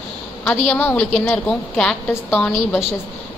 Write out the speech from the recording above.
அதிகமாக உங்களுக்கு என்ன இருக்கும்? கேக்டஸ், தானி பஷஸ்.